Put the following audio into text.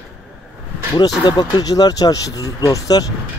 Burası da Bakırcılar Çarşısı dostlar.